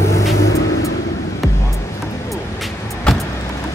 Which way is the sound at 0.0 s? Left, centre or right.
Left.